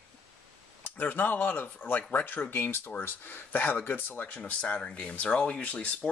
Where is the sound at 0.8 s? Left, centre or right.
Left.